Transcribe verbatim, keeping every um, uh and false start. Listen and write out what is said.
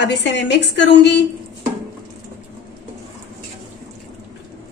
अब इसे मैं मिक्स करूंगी।